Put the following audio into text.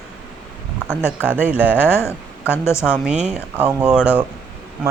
அந்த கதையில் கந்தசாமி அவங்களோட.